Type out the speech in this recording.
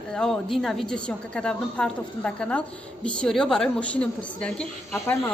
Дина видео съёмка карда будам, партофтам дар канал. Бисёриҳо барои мошинам пурсиданд, ки апай.